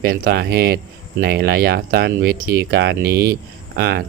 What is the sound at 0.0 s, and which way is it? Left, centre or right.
Speech, right.